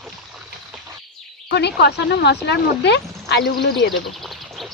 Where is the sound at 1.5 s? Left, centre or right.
Left.